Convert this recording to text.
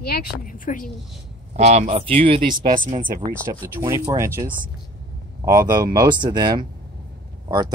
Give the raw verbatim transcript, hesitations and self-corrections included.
He actually pretty. Um, a few of these specimens have reached up to twenty-four inches, although most of them are